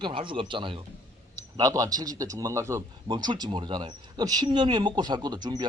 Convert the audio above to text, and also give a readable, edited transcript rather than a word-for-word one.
할 수가 없잖아요. 나도 한 70대 중반 가서 멈출지 모르잖아요. 그럼 10년 후에 먹고 살 것도 준비할.